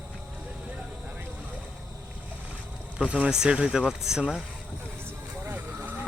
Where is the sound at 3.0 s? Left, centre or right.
Right.